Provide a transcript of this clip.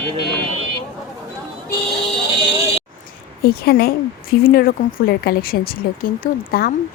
এখানে বিভিন্ন রকম ফুলের কালেকশন ছিল, কিন্তু দাম